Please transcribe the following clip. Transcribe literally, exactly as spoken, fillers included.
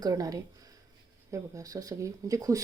करणार आहे. हे बघा, असं सगळी म्हणजे खुस.